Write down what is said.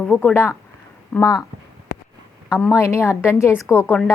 నువ్వు కూడా మా అమ్మాయిని అర్థం చేసుకోకుండా.